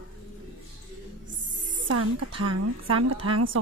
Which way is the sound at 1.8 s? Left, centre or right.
Right.